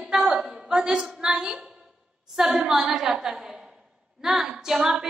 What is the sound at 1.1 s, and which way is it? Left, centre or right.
A woman's voice, centre.